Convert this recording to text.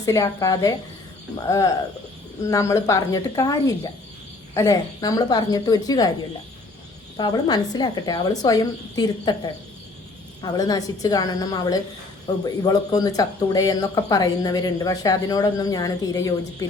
മനസ്സിലാക്കാതെ നമ്മൾ പറഞ്ഞിട്ട് കാര്യമില്ല, അല്ലേ? നമ്മൾ പറഞ്ഞിട്ട് ഒരു കാര്യമില്ല. അപ്പം അവൾ മനസ്സിലാക്കട്ടെ, അവൾ സ്വയം തിരുത്തട്ടെ. അവൾ നശിച്ച് കാണണം, അവൾ ഇവളൊക്കെ ഒന്ന് ചത്തൂടെ എന്നൊക്കെ പറയുന്നവരുണ്ട്. പക്ഷെ അതിനോടൊന്നും ഞാൻ തീരെ യോജിപ്പില്ല.